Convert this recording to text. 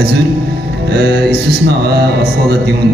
Azul, issusem-aɣ ɣassad ad diwen.